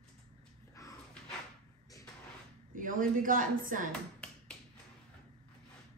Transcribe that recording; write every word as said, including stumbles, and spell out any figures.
The only begotten Son.